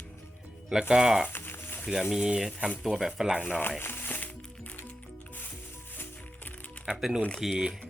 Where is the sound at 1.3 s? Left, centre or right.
Left.